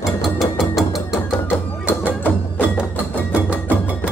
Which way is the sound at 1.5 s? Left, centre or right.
Left.